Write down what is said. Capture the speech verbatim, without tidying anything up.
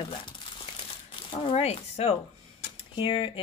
Of that. All right, so here